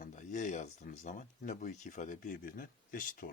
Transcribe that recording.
Y yazdığımız zaman yine bu iki ifade birbirine eşit olur.